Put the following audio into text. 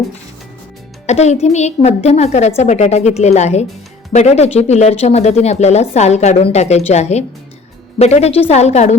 आता इथे मी एक मध्यम आकाराचा बटाटा घेतलेला आहे. बटाट्याची पिलरच्या मदतीने आपल्याला साल काढून टाकायची आहे. बटाट्याची साल काढून.